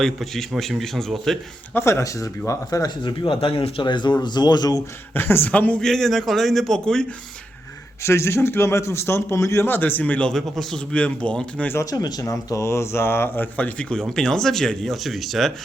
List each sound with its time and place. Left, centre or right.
0.0 s speech: centre
1.7 s a man's voice: left
5.1 s a woman's voice: left
5.8 s speech: centre
8.0 s a man's voice: left
9.6 s a woman's voice: left
10.3 s speech: centre
11.9 s speech: left
12.2 s a man's voice: left; by 13.8 s centre
14.2 s speech: centre